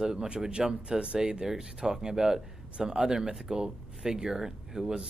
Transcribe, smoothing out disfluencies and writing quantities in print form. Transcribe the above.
much of a jump to say they're talking about some other mythical figure who was